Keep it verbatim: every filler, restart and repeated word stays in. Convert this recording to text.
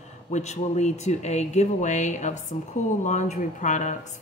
which will lead to a giveaway of some cool laundry products.